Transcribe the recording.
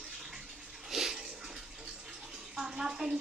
ออกมาเป็น